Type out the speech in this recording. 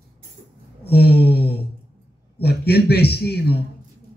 O cualquier vecino.